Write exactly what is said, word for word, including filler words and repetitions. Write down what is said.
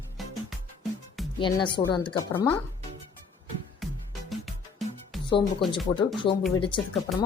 எண்ணெய் சூடானதுக்கப்புறமா சோம்பு கொஞ்சம் போட்டு, சோம்பு வெடித்ததுக்கப்புறமா.